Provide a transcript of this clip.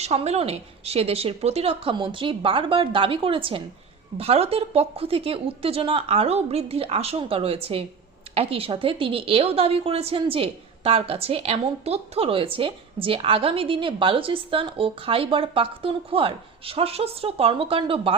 সম্মেলনে সে দেশের প্রতিরক্ষা মন্ত্রী বারবার দাবি করেছেন, ভারতের পক্ষ থেকে উত্তেজনা আরও বৃদ্ধির আশঙ্কা রয়েছে। একই সাথে তিনি এও দাবি করেছেন যে তার কাছে এমন তথ্য রয়েছে যে আগামী দিনে বালুচিস্তান ও খাইবার পাখতুনখোয়ার সশস্ত্র কর্মকাণ্ড।